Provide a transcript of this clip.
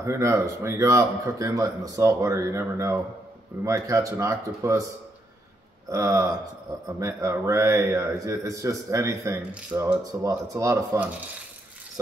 Who knows? When you go out in Cook Inlet in the saltwater, you never know. We might catch an octopus, a ray. It's just anything. So it's a lot of fun.